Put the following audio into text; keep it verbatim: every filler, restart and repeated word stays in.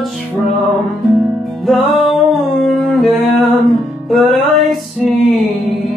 From the wounded, but I see.